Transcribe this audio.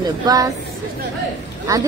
The bus. And